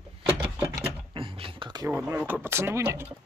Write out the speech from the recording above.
Блин, как я его одной рукой, пацаны, вынять?